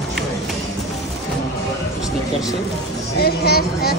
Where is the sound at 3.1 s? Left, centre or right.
Left.